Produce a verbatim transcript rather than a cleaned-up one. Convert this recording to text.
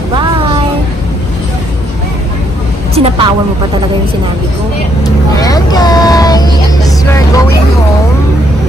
Bye! Sinapawan mo pa talaga yung sinabi ko. And guys, we're going home.